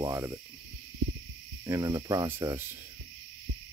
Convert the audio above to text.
Out of it. And in the process,